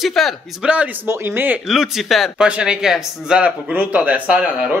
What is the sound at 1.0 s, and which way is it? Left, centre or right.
Speech, right.